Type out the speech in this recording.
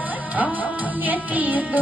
А я піду.